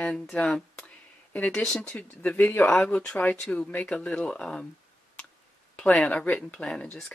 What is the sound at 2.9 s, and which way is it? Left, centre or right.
Speech, left.